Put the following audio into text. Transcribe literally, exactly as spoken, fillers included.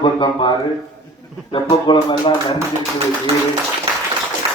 பக்கம் பாரு, தெப்பக்குளம் எல்லாம் நிறைஞ்சிருக்குது நீரு.